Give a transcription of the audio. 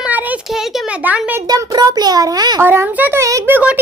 हमारे इस खेल के मैदान में एकदम प्रो प्लेयर हैं और हमसे तो एक भी गोटी।